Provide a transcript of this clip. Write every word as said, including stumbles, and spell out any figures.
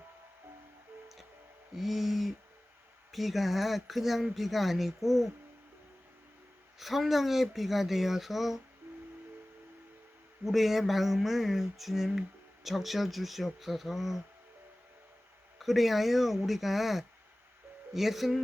이 비가 그냥 비가 아니고 성령의 비가 되어서 우리의 마음을 주님 적셔 주시옵소서. 그리하여 우리가 예수님.